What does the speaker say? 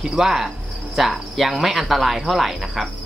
คิดว่าจะยังไม่อันตรายเท่าไหร่นะครับ